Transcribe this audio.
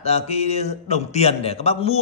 cái đồng tiền để các bác mua.